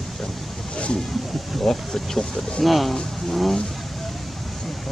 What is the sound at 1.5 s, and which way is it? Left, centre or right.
Speech, centre.